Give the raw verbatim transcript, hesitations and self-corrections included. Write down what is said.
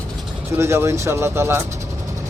চলে যাবো ইনশাআল্লাহ তাআলা।